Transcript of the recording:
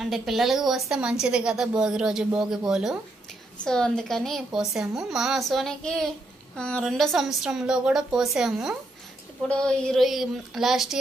అంటే పిల్లలకి పోస్తే మంచిది కదా భోగి రోజు భోగి పోలు. సో అందుకని పోసాము. మా సోనికి రెండో సంవత్సరంలో కూడా పోసాము. ఇప్పుడు లాస్ట్.